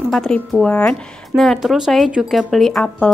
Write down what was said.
4 ribuan. Nah, terus saya juga beli apel.